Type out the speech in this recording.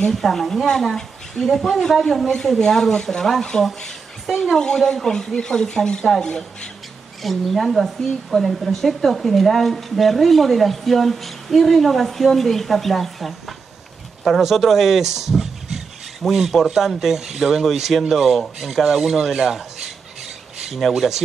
Esta mañana, y después de varios meses de arduo trabajo, se inauguró el complejo de sanitarios, culminando así con el proyecto general de remodelación y renovación de esta plaza. Para nosotros es muy importante, y lo vengo diciendo en cada una de las inauguraciones,